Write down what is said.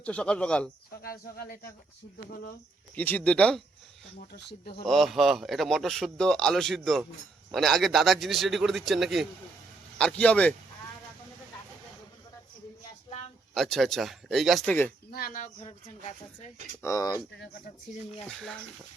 সকাল সকাল। সকাল সকাল এটা সিদ্ধ হলো। কি সিদ্ধ এটা? মটর সিদ্ধ হলো। ওহ, এটা মটর সিদ্ধ, আলু সিদ্ধ। মানে আগে দাদার জিনিস রেডি করে দিচ্ছেন নাকি? আর কি হবে? আর এখন এটা গাছের বেগুন কটা ছিঁড়ে নিয়ে আসলাম। আচ্ছা আচ্ছা, এই গাছ থেকে? না না, ঘরের পিছনে গাছ আছে, থেকে কটা ছিঁড়ে নিয়ে আসলাম।